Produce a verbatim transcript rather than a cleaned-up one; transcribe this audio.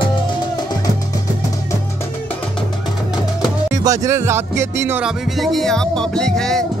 बज रहे रात के तीन और अभी भी देखिए यहाँ पब्लिक है।